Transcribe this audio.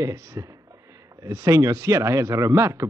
Yes. Senor Sierra has a remarkable